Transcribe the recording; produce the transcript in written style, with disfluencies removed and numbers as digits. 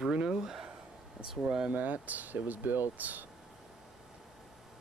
Bruno, that's where I'm at. It was built.